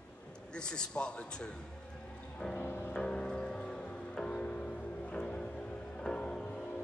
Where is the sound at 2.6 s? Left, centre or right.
Left.